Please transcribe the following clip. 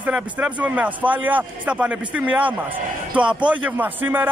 Να επιστρέψουμε με ασφάλεια στα πανεπιστήμια μας. Το απόγευμα σήμερα.